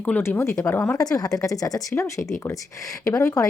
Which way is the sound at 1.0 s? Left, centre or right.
Left.